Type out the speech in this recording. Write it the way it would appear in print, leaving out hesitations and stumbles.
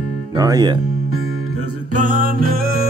Not yet. Does it thunder?